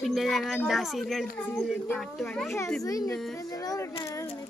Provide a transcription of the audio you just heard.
പിന്നെ ഞങ്ങൾ അന്താക്ഷരി കളിച്ച്, പാട്ട് പാടി, തിന്ന്.